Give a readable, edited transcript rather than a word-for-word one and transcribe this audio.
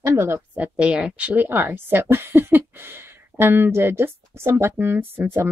envelopes that they actually are. So, and just some buttons and some